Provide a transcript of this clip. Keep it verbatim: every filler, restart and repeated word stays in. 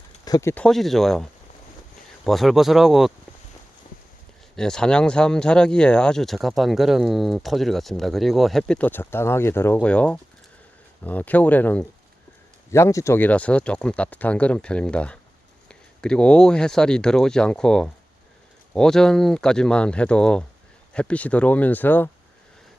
특히 토질이 좋아요. 보슬보슬하고 예, 산양삼 자라기에 아주 적합한 그런 토질 같습니다. 그리고 햇빛도 적당하게 들어오고요. 어, 겨울에는 양지 쪽이라서 조금 따뜻한 그런 편입니다. 그리고 오후 햇살이 들어오지 않고 오전까지만 해도 햇빛이 들어오면서